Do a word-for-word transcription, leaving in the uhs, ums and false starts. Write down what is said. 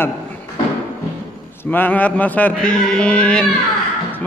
Semangat Mas Hardin.